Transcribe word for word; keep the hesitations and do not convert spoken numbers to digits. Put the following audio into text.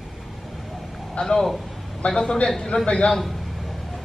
Alo, mày có số điện chị Luân Bình không?